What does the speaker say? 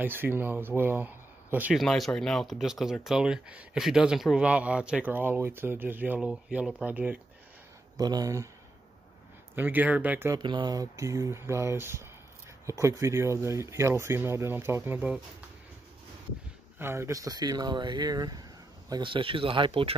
Nice female as well. But she's nice right now just because her color. If she does improve out, I'll take her all the way to just yellow project. But let me get her back up and I'll give you guys a quick video of the yellow female that I'm talking about. Alright, this is the female right here. Like I said, she's a hypo.